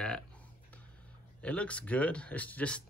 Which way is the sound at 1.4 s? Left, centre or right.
Centre.